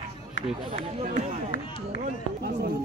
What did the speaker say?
Six.